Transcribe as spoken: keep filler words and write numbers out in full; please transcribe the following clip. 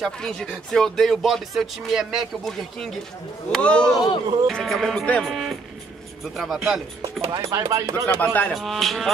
Finge, se eu odeio Bob, seu time é Mac ou Burger King. Uou! Você quer o mesmo tema? Do Trabatalha? Vai, vai, vai. Do Trabatalha?